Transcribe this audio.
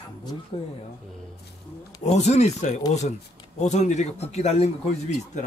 안 보일 거예요. 옷은 있어요. 옷은. 옷은 이렇게 국기 달린 거 거기 집에 있더라.